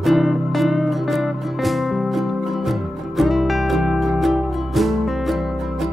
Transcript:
(no speech)